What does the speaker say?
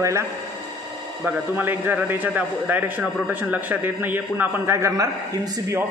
व्हायला. बघा, तुम्हाला एक जरा त्याच्यात direction of rotation लक्षात येत नाही आहे. पुन्हा आपण काय करणार? MCB of.